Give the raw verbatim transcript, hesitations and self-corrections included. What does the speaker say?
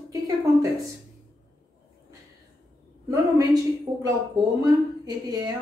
O que que acontece? Normalmente o glaucoma, ele é